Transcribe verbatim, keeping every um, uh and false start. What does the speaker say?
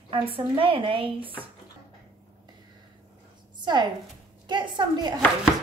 And some mayonnaise. So get somebody at home.